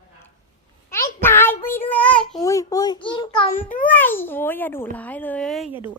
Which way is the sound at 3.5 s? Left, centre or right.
Left.